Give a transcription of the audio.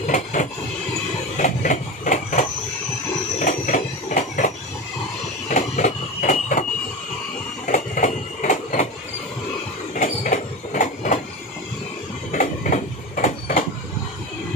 (no speech)